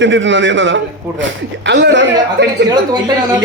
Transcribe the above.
ತಿಂದಿದ್ದು ನಾನು ಏನಾರ ಅಲ್ಲ.